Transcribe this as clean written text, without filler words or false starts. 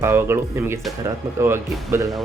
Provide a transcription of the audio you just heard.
ಭಾವಗಳು ನಿಮಗೆ ಸಕಾರಾತ್ಮಕವಾಗಿ ಬದಲಾವಣೆ.